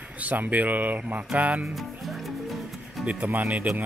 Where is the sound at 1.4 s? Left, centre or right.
Right.